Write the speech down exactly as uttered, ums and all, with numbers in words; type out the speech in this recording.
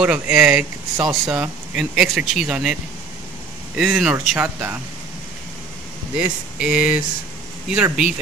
Of egg, salsa, and extra cheese on it. This is an horchata. This is, these are beef.